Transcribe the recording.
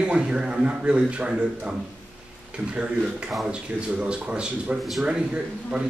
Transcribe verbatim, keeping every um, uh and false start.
Anyone here, and I'm not really trying to um, compare you to college kids or those questions, but is there anybody